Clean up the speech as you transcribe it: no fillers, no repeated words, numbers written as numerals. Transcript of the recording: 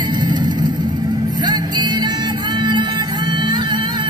रंगीला.